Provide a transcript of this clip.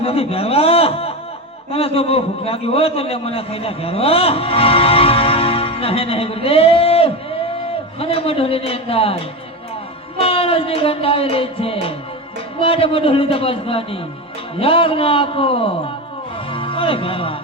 નથી ભેરવા, તને તો બહુ ભૂખ લાગી હોય તો લે મને ખાઈ લે ભેરવા. નહીં નહીં ગુરુદેવ, મને મઢોલીની અંદર માણસની ગંધ આવી રહી છે, માટે મઢોલી તપાસવાની યાદ ના આપો. અરે ભેરવા.